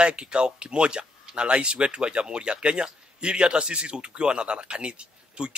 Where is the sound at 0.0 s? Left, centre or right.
Right.